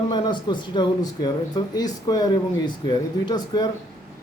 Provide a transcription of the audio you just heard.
Minus cos theta whole square, তো এই square এবং এই স্কোয়ার, এই দুইটা স্কোয়ার।